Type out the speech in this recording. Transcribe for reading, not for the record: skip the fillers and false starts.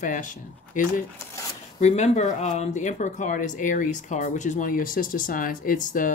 Fashion, is it? Remember, the Emperor card is Aries card, which is one of your sister signs. It's the